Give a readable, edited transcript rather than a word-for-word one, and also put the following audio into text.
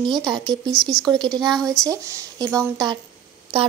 নিয়ে তাকে piece piece করে কেটে নেওয়া হয়েছে এবং তার